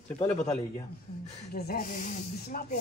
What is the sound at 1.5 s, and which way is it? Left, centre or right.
Speech, left.